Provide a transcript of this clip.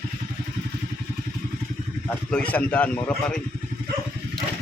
Tatlo 100, mura pa rin.